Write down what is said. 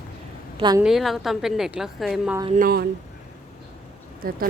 หลังนี้เราตอนเป็นเด็กเราเคยมานอน แต่ตอน